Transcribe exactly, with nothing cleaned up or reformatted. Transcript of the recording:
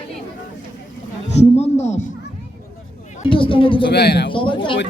সুমন দাস তৃতীয় স্থান অধিকার করেছে। সবাইকে।